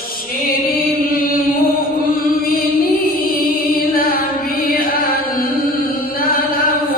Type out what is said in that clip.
المؤمنين بأن لهم.